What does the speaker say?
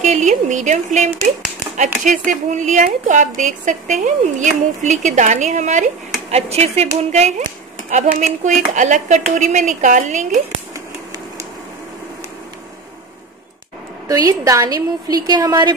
के लिए medium flame पे अच्छे से भून लिया है। तो आप देख सकते हैं ये मूंगफली के दाने हमारे अच्छे से भुन गए हैं। अब हम इनको एक अलग कटोरी में निकाल लेंगे। तो ये दाने मूंगफली के हमारे